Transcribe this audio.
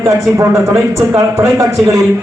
காட்சி போன்ற தொலைக்காட்சிகளில்.